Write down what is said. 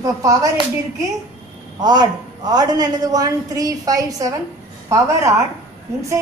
இப்போ பவர் எப்படி இருக்கு? ஆட். ஆடுன்னு என்னது? 1 3 5 7 power odd. Inside.